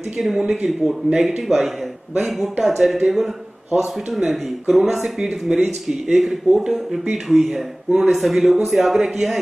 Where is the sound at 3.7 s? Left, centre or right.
Centre.